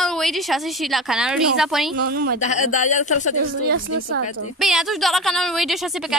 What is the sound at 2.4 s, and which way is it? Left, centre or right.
Speech, centre.